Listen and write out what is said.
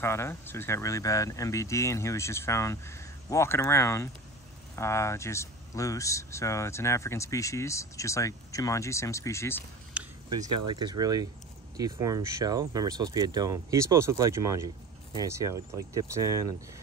So he's got really bad MBD, and he was just found walking around, just loose. So it's an African species, just like Jumanji, same species. But he's got like this really deformed shell. Remember, it's supposed to be a dome. He's supposed to look like Jumanji. And you see how it like dips in, and